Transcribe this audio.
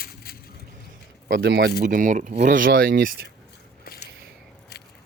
Подимати будемо врожайність.